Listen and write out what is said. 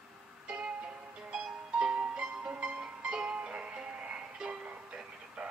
Fuck, I hope that nigga die.